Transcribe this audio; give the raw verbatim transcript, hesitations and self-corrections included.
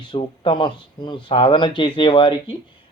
సూక్తము సాధన చేసేవారికి.